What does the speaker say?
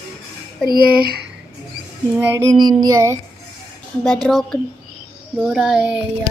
और ये made in India है, बेडरॉक बोरा है।